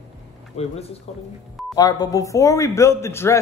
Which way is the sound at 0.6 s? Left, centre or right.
Left.